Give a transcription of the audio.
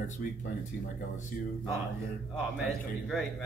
Next week, playing a team like LSU. Oh man, it's gonna be great, man.